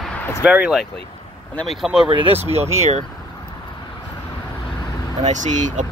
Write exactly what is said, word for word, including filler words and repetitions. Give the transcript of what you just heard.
It's very likely. And then we come over to this wheel here, and I see a